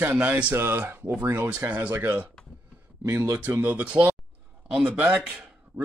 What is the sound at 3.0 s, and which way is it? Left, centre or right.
Speech, right.